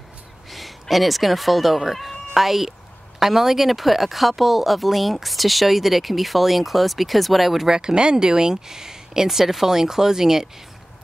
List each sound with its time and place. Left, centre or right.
0.5 s speech: centre